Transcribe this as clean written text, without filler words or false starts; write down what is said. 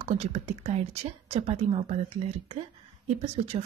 கொஞ்சம் இப்போ திக்காயிடுச்சு, சப்பாத்தி மாவு பதத்தில் இருக்குது. இப்போ ஸ்விட்ச் ஆஃப்.